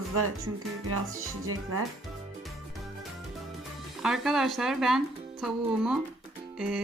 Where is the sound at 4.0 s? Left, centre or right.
Centre.